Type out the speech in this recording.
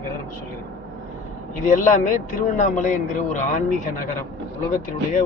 நம்ம சொல்லியிருக்கோம். இது எல்லாமே திருவண்ணாமலை என்கிற ஒரு ஆன்மீக நகரம், உலகத்தினுடைய